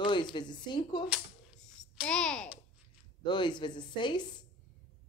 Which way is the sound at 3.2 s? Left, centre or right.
Centre.